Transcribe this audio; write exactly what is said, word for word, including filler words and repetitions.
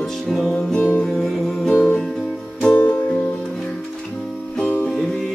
Much longer. Baby.